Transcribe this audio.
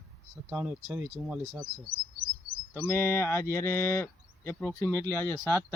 9712644700. તમે આ જ્યારે એપ્રોક્સિમેટલી આજે 7.